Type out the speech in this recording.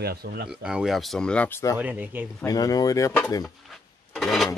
We have some lobster. And we have some lobster. Oh, then they can't even find You don't know where they put them. Yeah, man.